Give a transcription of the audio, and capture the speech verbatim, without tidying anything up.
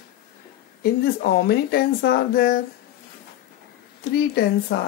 In this, how many tens are there? Three tens are.